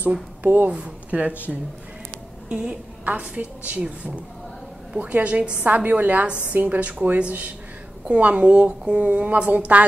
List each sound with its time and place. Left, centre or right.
0.4 s a woman's voice: right
3.1 s a woman's voice: right